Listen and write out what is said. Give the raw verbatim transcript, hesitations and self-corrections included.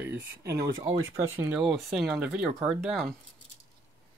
And it was always pressing the little thing on the video card down.